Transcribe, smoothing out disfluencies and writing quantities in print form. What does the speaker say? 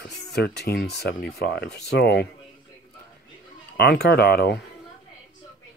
$13.75. So, on card auto.